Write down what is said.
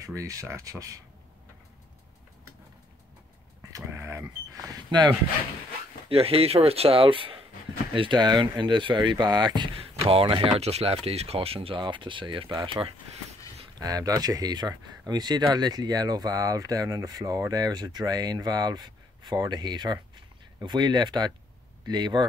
Resets it. Now, your heater itself is down in this very back corner here. I just left these cushions off to see it better. That's your heater. And we see that little yellow valve down on the floor there is a drain valve for the heater. If we lift that lever,